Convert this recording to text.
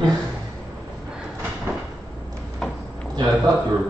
Yeah, I thought you were.